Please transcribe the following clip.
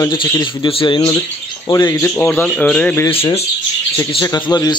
Önce çekiliş videosu yayınladık. Oraya gidip oradan öğrenebilirsiniz. Çekilişe katılabilirsiniz.